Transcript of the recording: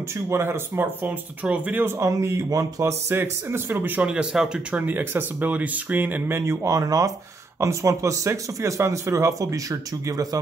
To one ahead of smartphones tutorial videos on the OnePlus 6. In this video, I'll be showing you guys how to turn the accessibility screen and menu on and off on this OnePlus 6. So if you guys found this video helpful, be sure to give it a thumbs